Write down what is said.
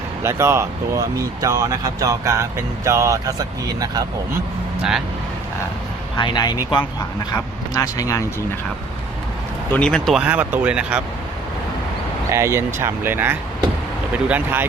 แล้วก็ตัวมีจอนะครับ จอกลางเป็นจอ touch screen นะครับผมนะ ภายในนี่กว้างขวางนะครับ น่าใช้งานจริงๆนะครับ ตัวนี้เป็นตัว 5 ประตูเลยนะครับ แอร์เย็นฉ่ำเลยนะ เดี๋ยวไปดูด้านท้าย